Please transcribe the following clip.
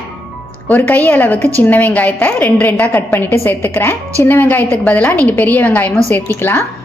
ஒரு கை அளவுக்கு சின்ன வெங்காயத்தை ரெண்டு ரெண்டாக கட் பண்ணிட்டு சேர்த்துக்கிறேன். சின்ன வெங்காயத்துக்கு பதிலாக நீங்கள் பெரிய வெங்காயமும் சேர்த்திக்கலாம்.